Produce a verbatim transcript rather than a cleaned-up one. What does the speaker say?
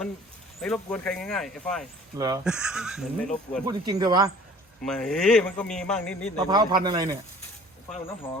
มันไม่รบกวนใครง่ายๆไอ้ฝ้าย เหรอ มันไม่รบกวน พูดจริงๆเถอะวะ ไม่มันก็มีบ้างนิดๆ มะพร้าวพันธุ์อะไรเนี่ย ฝ้ายน้ำหอม.